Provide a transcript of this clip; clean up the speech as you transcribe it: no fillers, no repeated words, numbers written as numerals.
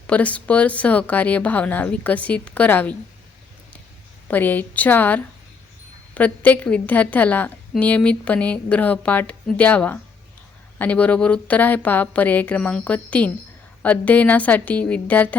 परस्पर सहकार्य भावना विकसित करावी. पर्याय 4, प्रत्येक विद्यार्थ्याला नियमितपणे गृहपाठ द्यावा. आणि बरोबर उत्तर आहे पहा पर्याय क्रमांक 3, अध्ययनासाठी विद्यार्थ्यांना.